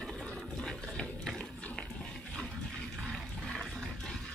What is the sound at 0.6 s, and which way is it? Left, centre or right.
Sewing machine, centre.